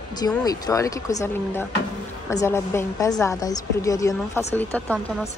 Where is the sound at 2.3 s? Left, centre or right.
Centre.